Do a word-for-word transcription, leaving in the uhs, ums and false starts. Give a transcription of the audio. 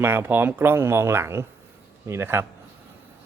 มาพร้อมกล้องมองหลัง นี่นะครับ